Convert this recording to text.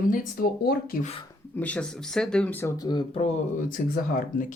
Керівництво орків, ми зараз все дивимося от, про цих загарбників.